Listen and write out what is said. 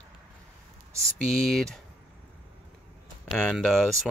Speed, and this